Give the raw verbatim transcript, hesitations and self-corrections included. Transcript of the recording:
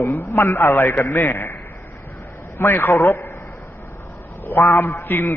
งฆ์มันอะไรกันแน่ ไม่เคารพ ความจริง